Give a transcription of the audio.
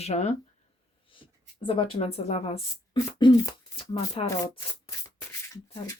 Zobaczymy, co dla Was ma tarot.